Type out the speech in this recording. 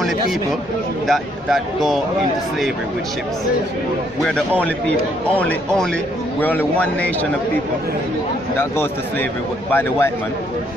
Only people that go into slavery with ships. We're the only people, we're only one nation of people that goes to slavery by the white man.